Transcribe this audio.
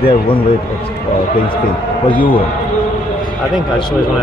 They have one way of playing spin. What's your one? I think I just always want.